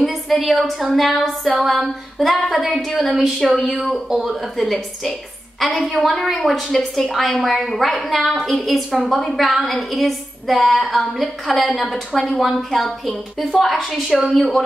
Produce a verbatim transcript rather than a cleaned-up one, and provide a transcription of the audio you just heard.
This video till now, so um, without further ado, let me show you all of the lipsticks. And if you're wondering which lipstick I am wearing right now, it is from Bobbi Brown and it is their um, lip color number twenty-one Pale Pink. Before actually showing you all